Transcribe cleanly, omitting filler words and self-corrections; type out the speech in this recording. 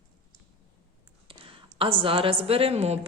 А зараз беремо.